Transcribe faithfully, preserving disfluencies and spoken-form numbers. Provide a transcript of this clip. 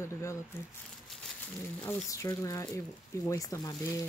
Developer. And I was struggling. I, it, it wasted on my bed.